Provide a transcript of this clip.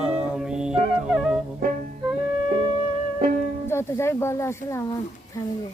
আমি তো। যত যাই বলো, আসলে আমার ফ্যামিলি।